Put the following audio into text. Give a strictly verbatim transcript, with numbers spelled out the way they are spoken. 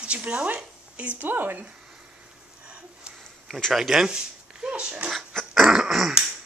Did you blow it? He's blowing. Let me try again. Yeah, sure.